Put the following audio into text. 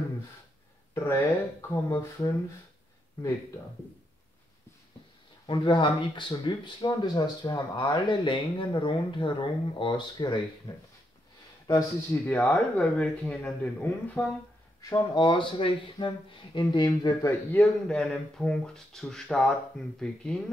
3,5 Meter. Und wir haben x und y, das heißt, wir haben alle Längen rundherum ausgerechnet. Das ist ideal, weil wir können den Umfang schon ausrechnen, indem wir bei irgendeinem Punkt zu starten beginnen.